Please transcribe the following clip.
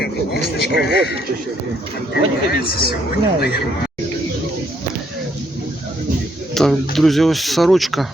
Так, друзі, ось сорочка.